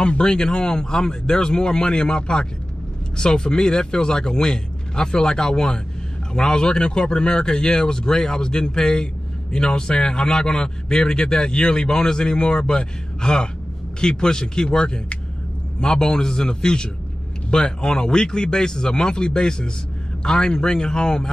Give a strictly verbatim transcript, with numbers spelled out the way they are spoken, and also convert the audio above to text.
I'm bringing home, I'm there's more money in my pocket. So for me, that feels like a win. I feel like I won. When I was working in corporate America, yeah, it was great. I was getting paid. You know what I'm saying? I'm not gonna be able to get that yearly bonus anymore, but huh, keep pushing, keep working. My bonus is in the future. But on a weekly basis, a monthly basis, I'm bringing home